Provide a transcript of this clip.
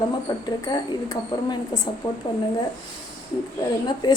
கடமைப்பட்டிருக்கேன். இதுக்கப்புறமா எனக்கு சப்போர்ட் பண்ணுங்கள். எனக்கு வேறு என்ன பேச.